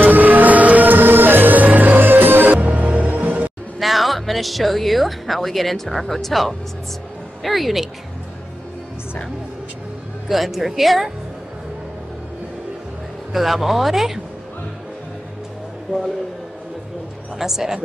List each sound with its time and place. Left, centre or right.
0.0 s music: right
3.8 s speech: centre
10.2 s speech: centre
13.3 s speech: centre
17.4 s speech: centre